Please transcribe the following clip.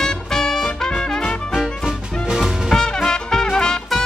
(no speech)